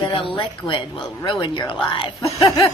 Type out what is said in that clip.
Bit of liquid will ruin your life.